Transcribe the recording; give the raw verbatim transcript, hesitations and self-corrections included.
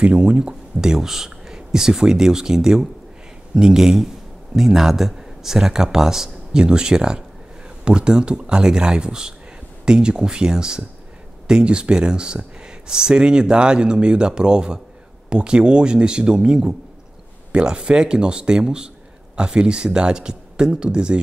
Filho único, Deus. E se foi Deus quem deu, ninguém nem nada será capaz de nos tirar. Portanto, alegrai-vos, tende confiança, tende esperança, serenidade no meio da prova, porque hoje, neste domingo, pela fé que nós temos, a felicidade que tanto desejamos.